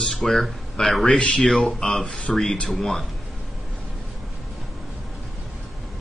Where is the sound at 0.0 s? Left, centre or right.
Centre.